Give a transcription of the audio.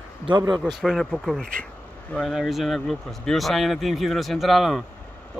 Dobro, gospodine pukovniče. To je neviđena glupost. Bio sam ja na tim hidrocentralama.